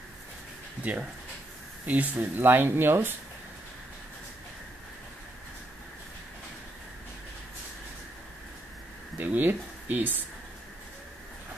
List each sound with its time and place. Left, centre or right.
0.9 s speech: right
9.2 s speech: right